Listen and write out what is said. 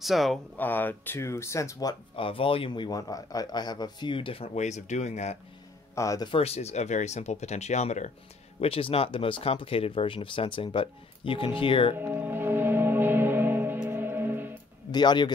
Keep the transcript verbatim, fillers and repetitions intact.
So, uh, to sense what uh, volume we want, I, I have a few different ways of doing that. Uh, the first is a very simple potentiometer, which is not the most complicated version of sensing, but you can hear the audio gets